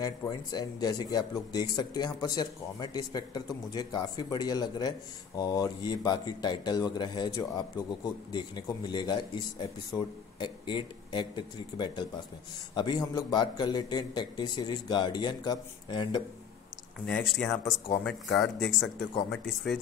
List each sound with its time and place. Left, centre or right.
0.0 s a man's voice: centre
17.0 s speech: centre